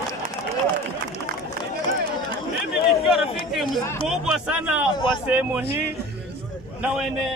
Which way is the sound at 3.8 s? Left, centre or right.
Centre.